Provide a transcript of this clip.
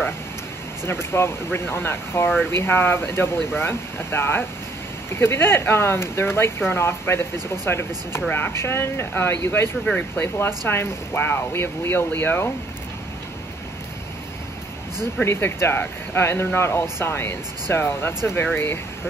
So number 12 written on that card. We have a double Libra at that. It could be that they're like thrown off by the physical side of this interaction. You guys were very playful last time. Wow. We have Leo, Leo. This is a pretty thick deck, and they're not all signs. So that's a very